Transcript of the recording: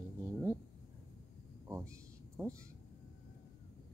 にむ、ゴシゴシ。